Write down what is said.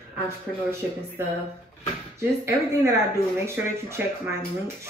Entrepreneurship and stuff. Just everything that I do, make sure that you check my link.